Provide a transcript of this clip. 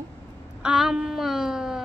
Am.